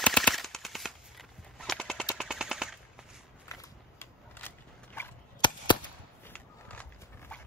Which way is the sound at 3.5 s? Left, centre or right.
Left.